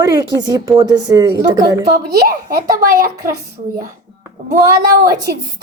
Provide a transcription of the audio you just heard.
Якісь гіпотези і так далі. Ну, как по мне, это моя красуня. Бо она очень.